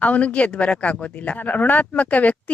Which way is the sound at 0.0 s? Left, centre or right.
Left.